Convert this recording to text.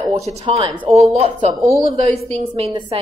Or to times, or lots of. All of those things mean the same.